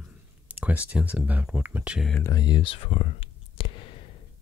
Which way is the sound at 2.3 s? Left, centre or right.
Centre.